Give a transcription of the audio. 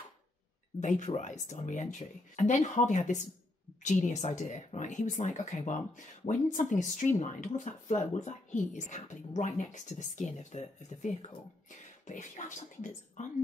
vaporized on re-entry. And then Harvey had this genius idea, right? He was like, okay, well, when something is streamlined, all of that flow, all of that heat is happening right next to the skin of the vehicle. But if you have something that's